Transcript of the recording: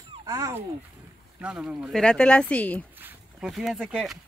Au. No, no me mordió. Espératela así. Pues fíjense que.